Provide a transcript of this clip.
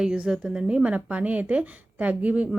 Use అవుతుందండి. మన పని అయితే తగ్గి.